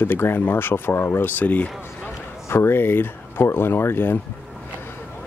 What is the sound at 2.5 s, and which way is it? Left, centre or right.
Speech, left.